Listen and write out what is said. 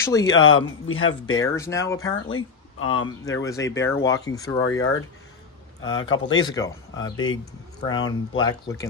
Actually, we have bears now, apparently. There was a bear walking through our yard a couple days ago. A big brown, black looking.